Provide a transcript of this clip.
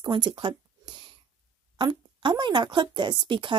Going to clip. I might not clip this because